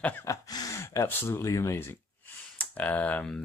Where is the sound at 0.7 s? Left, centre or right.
Left.